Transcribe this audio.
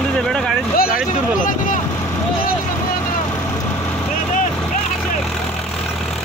বেটা গাড়ির দুর্বলতা।